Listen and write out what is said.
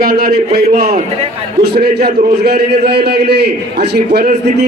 करणारे पैलवान दुसऱ्याच्यात रोजगारीने जायला लागले, अशी परिस्थिती.